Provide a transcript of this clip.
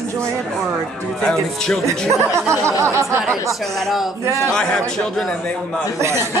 Enjoy it, or do you think I don't think children should watch it? No, it's not a show at all. I have children, and they will not be watching.